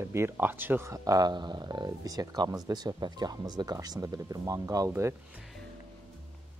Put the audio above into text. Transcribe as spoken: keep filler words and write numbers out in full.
Bir açıq ə, bisetkamızdır, söhbətgahımızdır, qarşısında belə bir manqaldır.